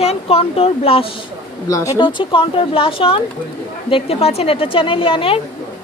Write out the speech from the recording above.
Contour blush, এটা হচ্ছে contour blush on, দেখতে পাচ্ছেন এটা চ্যানেলিয়ানের।